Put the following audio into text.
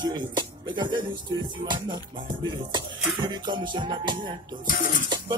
Make I tell you straight, you are not my mate. If you become commissioner, be head of state. But